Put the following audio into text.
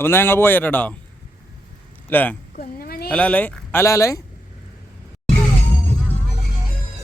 അപ്പം ഞങ്ങൾ പോയേട്ടാ അല്ലേ? അല്ല അല്ലേ അല്ല അല്ലേ.